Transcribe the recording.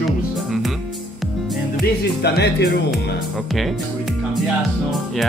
Shoes. And this is Danetti room. Okay. With Cambiasso. Yeah.